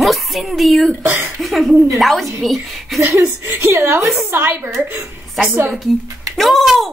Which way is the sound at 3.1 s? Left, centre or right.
Right.